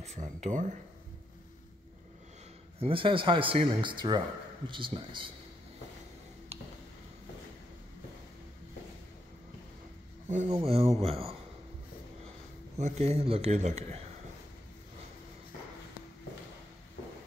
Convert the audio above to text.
Front door. And this has high ceilings throughout, which is nice. Well, well, well. Looky, looky, looky.